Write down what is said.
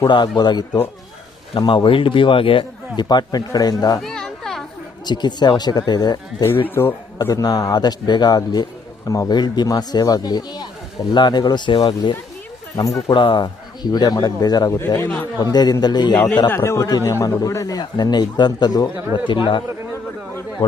ಕೂಡ ಆಗ್ಬೋದಾಗಿತ್ತು. ನಮ್ಮ wild ಭೀಮಾಗೆ department ಕಡೆಯಿಂದ ಚಿಕಿತ್ಸೆ ಅವಶ್ಯಕತೆ ಇದೆ. ದಯವಿಟ್ಟು ಅದನ್ನು ಆದಷ್ಟು ಬೇಗ ಆಗಲಿ. ನಮ್ಮ ವೈಲ್ಡ್ ಭೀಮಾ ಸೇವ್ ಆಗಲಿ, ಎಲ್ಲ ಆನೆಗಳು ಸೇವ್ ಆಗಲಿ. ನಮಗೂ ಕೂಡ ಈ ವಿಡಿಯೋ ಮಾಡೋಕ್ಕೆ ಬೇಜಾರಾಗುತ್ತೆ. ಒಂದೇ ದಿನದಲ್ಲಿ ಯಾವ ಥರ ಪ್ರಕೃತಿ ನಿಯಮ ನೋಡಿ, ನಿನ್ನೆ ಇದ್ದಂಥದ್ದು ಇವತ್ತಿಲ್ಲ.